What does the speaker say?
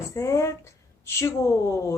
셋, 쉬고.